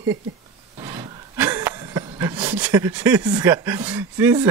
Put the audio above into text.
センスが、センス。